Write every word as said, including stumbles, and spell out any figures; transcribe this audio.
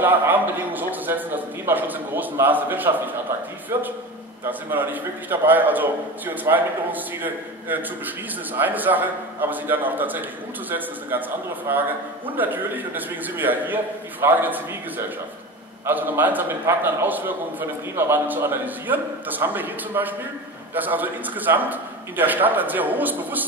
Rahmenbedingungen so zu setzen, dass Klimaschutz im großen Maße wirtschaftlich attraktiv wird. Da sind wir noch nicht wirklich dabei. Also C O zwei Minderungsziele äh, zu beschließen ist eine Sache, aber sie dann auch tatsächlich umzusetzen, ist eine ganz andere Frage. Und natürlich, und deswegen sind wir ja hier, die Frage der Zivilgesellschaft. Also gemeinsam mit Partnern Auswirkungen von dem Klimawandel zu analysieren. Das haben wir hier zum Beispiel, dass also insgesamt in der Stadt ein sehr hohes Bewusstsein